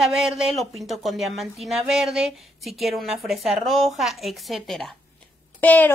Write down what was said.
Verde, lo pinto con diamantina verde, si quiero una fresa roja, etcétera. Pero